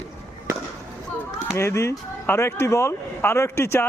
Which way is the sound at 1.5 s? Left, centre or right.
Left.